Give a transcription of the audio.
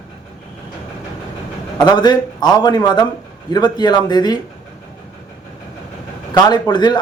அதாவது ஆவணி மாதம் 27ஆம் தேதி காலை பொழுதில்.